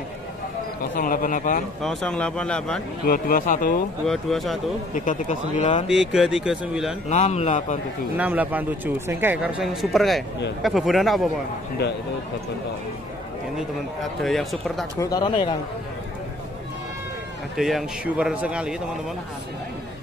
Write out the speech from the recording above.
088 088 221 221 339 339 687. 687. Sing kae karo sing super kae. Iya. Kae babon anak apa, Bang? Enggak, itu babon tok. Ini teman ada yang super tak taruhnya ya, Kang. Ada yang super sekali, teman-teman.